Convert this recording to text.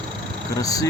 Красиво.